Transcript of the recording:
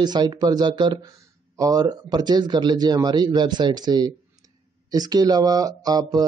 Site पर जाकर और परचेज़ कर लीजिए हमारी वेबसाइट से। इसके अलावा आप।